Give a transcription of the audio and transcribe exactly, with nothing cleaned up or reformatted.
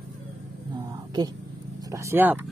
Nah, oke, sudah siap.